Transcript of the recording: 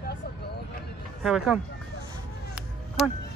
Here we come. Come on.